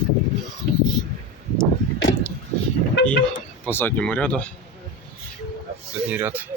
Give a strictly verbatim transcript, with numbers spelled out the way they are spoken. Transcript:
І по задньому ряду. Задній ряд.